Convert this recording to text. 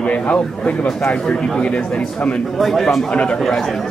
How big of a factor do you think it is that he's coming from another horizon?